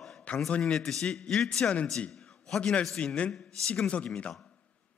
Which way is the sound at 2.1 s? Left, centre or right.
Centre.